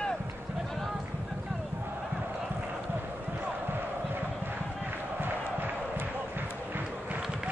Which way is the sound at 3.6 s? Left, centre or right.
Right.